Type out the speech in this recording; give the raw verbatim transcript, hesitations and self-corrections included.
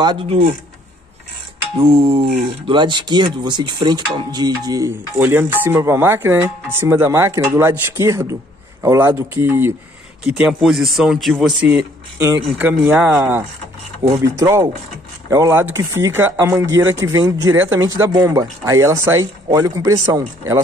Lado do, do, do lado esquerdo, você de frente, pra, de, de, olhando de cima para a máquina, né? De cima da máquina, do lado esquerdo, é o lado que, que tem a posição de você encaminhar o Orbitrol, é o lado que fica a mangueira que vem diretamente da bomba. Aí ela sai óleo com pressão. Ela